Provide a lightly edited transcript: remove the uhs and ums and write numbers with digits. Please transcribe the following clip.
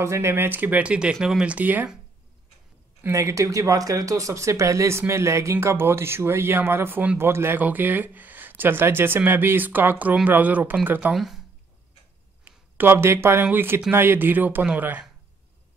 mAh की battery देखने को मिलती है। नेगेटिव की बात करें तो सबसे पहले इसमें लैगिंग का बहुत इशू है। ये हमारा फ़ोन बहुत लैग होके चलता है। जैसे मैं अभी इसका Chrome browser open करता हूँ तो आप देख पा रहे होंगे कि कितना ये धीरे ओपन हो रहा है।